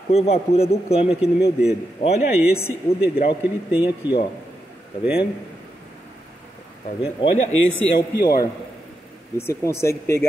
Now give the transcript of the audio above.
Curvatura do came aqui no meu dedo. Olha esse, o degrau que ele tem aqui, ó. Tá vendo? Tá vendo? Olha, esse é o pior. Você consegue pegar.